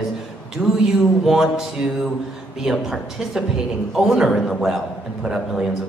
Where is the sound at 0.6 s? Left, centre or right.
Right.